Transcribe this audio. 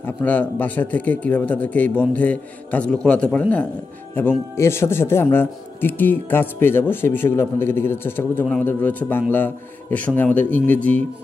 আপনারা বাসায় থেকে কীভাবে তাদেরকে এই বন্ধে কাজগুলো করাতে পারেন এবং এর সাথে সাথে আমরা কী কী কাজ পেয়ে যাব সেই বিষয়গুলো আপনাদেরকে দেখিয়ে দেওয়ার চেষ্টা করব। যেমন আমাদের রয়েছে বাংলা, এর সঙ্গে আমাদের ইংরেজি,